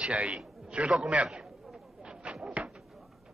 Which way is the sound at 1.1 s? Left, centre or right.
Right.